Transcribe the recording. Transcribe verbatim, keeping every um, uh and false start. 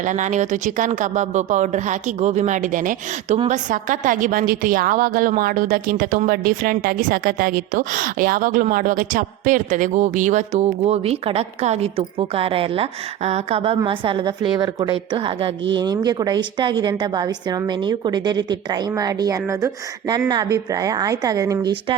ನಾನಿವತ್ತು ಚಿಕನ್ ಕಬಾಬ್ ಪೌಡ್ರ್ ಹಾಕಿ ಗೋಬಿ ಮಾಡಿದ್ದೇನೆ. ತುಂಬ ಸಖತ್ತಾಗಿ ಬಂದಿತ್ತು. ಯಾವಾಗಲೂ ಮಾಡುವುದಕ್ಕಿಂತ ತುಂಬ ಡಿಫ್ರೆಂಟಾಗಿ ಸಖತ್ತಾಗಿತ್ತು. ಯಾವಾಗಲೂ ಮಾಡುವಾಗ ಚಪ್ಪೆ ಇರ್ತದೆ ಗೋಬಿ, ಇವತ್ತು ಗೋಬಿ ಖಡಕ್ಕಾಗಿತ್ತು, ಉಪ್ಪು ಖಾರ ಎಲ್ಲ, ಕಬಾಬ್ ಮಸಾಲದ ಫ್ಲೇವರ್ ಕೂಡ ಇತ್ತು. ಹಾಗಾಗಿ ನಿಮಗೆ ಕೂಡ ಇಷ್ಟ ಆಗಿದೆ ಅಂತ ಭಾವಿಸ್ತೀನಿ. ಒಮ್ಮೆ ನೀವು ಕೂಡ ಇದೇ ರೀತಿ ಟ್ರೈ ಮಾಡಿ ಅನ್ನೋದು ನನ್ನ ಅಭಿಪ್ರಾಯ. ಆಯ್ತಾಗ ನಿಮಗೆ ಇಷ್ಟ.